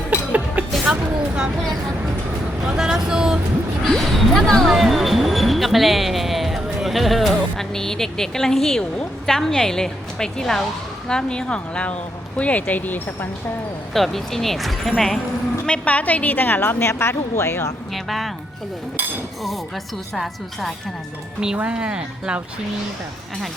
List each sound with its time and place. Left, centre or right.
0.1 s music: right
2.6 s speech: centre
3.8 s a woman's voice: centre; by 13.0 s left
13.9 s speech: centre
15.6 s a woman's voice: centre; by 17.7 s left
17.9 s speech: centre
20.1 s speech: centre
21.4 s speech: centre